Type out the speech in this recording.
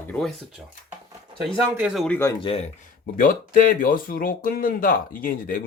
했었죠. 자, 이 상태에서 우리가 이제 뭐 몇 대 몇으로 끊는다. 이게 이제 내분.